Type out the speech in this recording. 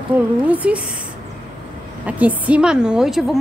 Com luzes. Aqui em cima à noite eu vou